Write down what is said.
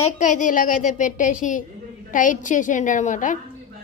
అయితే ఇలాగైతే పెట్టేసి టైట్ చేసేయండి అనమాట.